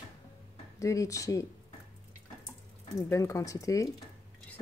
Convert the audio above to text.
De litchi, une bonne quantité.